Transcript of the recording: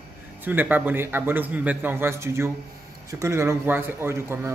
Si vous n'êtes pas abonné, abonnez-vous maintenant au Voix Studio. Ce que nous allons voir, c'est hors du commun.